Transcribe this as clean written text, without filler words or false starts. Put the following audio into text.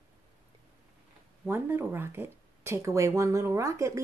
One little rocket, take away one little rocket,